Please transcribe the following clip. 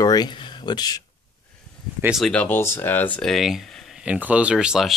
Which basically doubles as a enclosure slash